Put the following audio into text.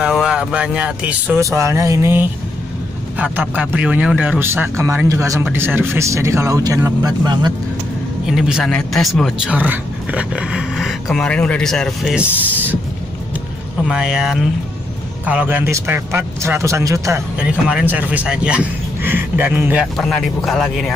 Bawa banyak tisu soalnya ini atap kabrionya udah rusak. Kemarin juga sempat diservis, jadi kalau hujan lebat banget ini bisa netes bocor. Kemarin udah diservis lumayan. Kalau ganti spare part seratusan juta. Jadi kemarin servis aja dan nggak pernah dibuka lagi nih.